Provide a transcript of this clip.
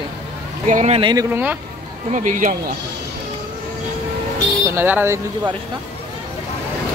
अगर मैं नहीं निकलूँगा तो मैं भीग जाऊँगा। तो नज़ारा देख लीजिए बारिश का।